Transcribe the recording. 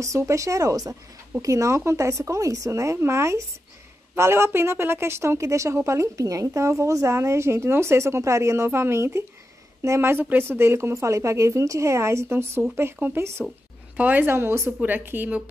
Super cheirosa, o que não acontece com isso, né? Mas valeu a pena pela questão que deixa a roupa limpinha. Então, eu vou usar, né, gente? Não sei se eu compraria novamente, né? Mas o preço dele, como eu falei, paguei R$ 20, então super compensou. Pós-almoço por aqui, meu